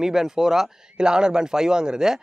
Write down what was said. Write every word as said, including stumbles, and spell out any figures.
Me pant ஃபோரா இல்லை honour pant ஃபைவாங்கிறது.